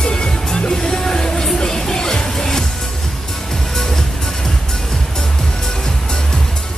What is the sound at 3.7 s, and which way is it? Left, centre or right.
Music, centre.